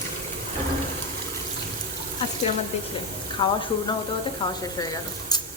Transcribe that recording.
আজকে আমার দেখলে খাওয়া শুরু না হতে হতে খাওয়া শেষ হয়ে গেল।